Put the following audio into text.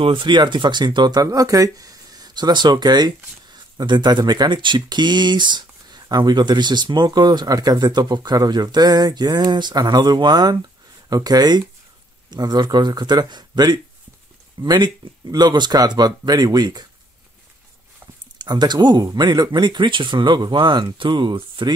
Three artifacts in total. Okay, so that's okay. And then Titan Mechanic, cheap keys. And we got the Recess Smoko, archive the top of card of your deck, yes. And another one. Okay. And of course, Cotera. Very many Logos cards, but very weak. And that's, ooh, many creatures from Logos. 1, 2, 3.